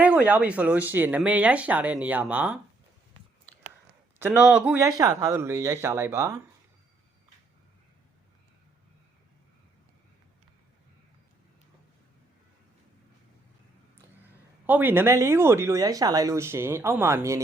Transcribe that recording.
ကိုရောက်ပြီဆိုလို့ရှိရင်နာမည်ရိုက်ရှာတဲ့နေရာမှာကျွန်တော်အခုရိုက်ရှာထားသလိုလေးရိုက်ရှာလိုက်ပါ။ဟုတ်ပြီနာမည်လေးကိုဒီလိုရိုက်ရှာလိုက်လို့ရှိရင်အောက်မှာမြင်